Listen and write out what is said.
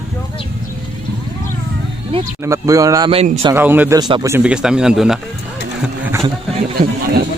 Limat mo yun namin, isang kahong noodles, tapos yung bigas namin nandun na.